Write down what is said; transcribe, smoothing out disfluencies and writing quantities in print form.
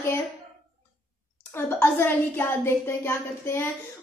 अब अजहर अली क्या देखते हैं क्या करते हैं।